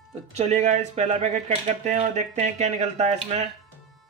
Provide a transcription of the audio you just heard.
तो चलिए गाइस, पहला पैकेट कट करते हैं और देखते हैं क्या निकलता है इसमें।